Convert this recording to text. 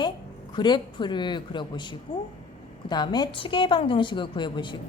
그래프를 그려보시고 그 다음에 축의 방정식을 구해보시고.